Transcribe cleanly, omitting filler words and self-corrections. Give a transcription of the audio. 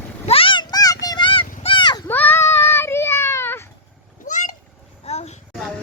Ganpati Bappa Morya.